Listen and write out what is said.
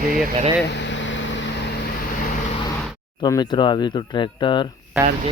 જઈએ ઘરે. તો મિત્રો, આવ્યું હતું ટ્રેક્ટર.